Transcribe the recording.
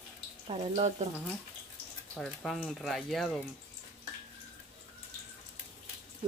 Para el otro. Ajá. Para el pan rallado.